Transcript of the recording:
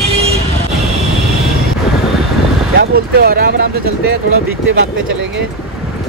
क्या बोलते हो, आराम आराम से चलते हैं, थोड़ा भीगते भागते चलेंगे।